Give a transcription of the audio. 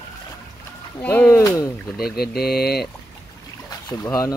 Gede-gede. Subhanallah.